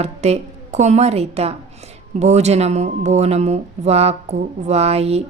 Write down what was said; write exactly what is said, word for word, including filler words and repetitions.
కుమార్తె కుమరిత. భోజనము బోనము, వాక్కు వాయి.